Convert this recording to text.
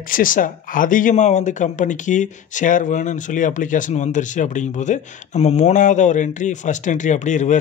எக்ஸஸாக அதிகமாக வந்து கம்பெனிக்கு ஷேர் வேணும்னு சொல்லி அப்ளிகேஷன் வந்துருச்சு அப்படிங்கும்போது நம்ம மூணாவது ஒரு entry, first entry அப்படியே ரிவர்ஸ்.